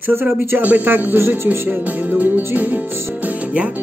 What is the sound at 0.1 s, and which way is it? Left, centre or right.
Speech, right.